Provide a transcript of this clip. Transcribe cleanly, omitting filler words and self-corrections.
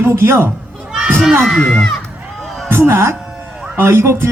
제목이요, 풍악이에요. 풍악. 이 곡.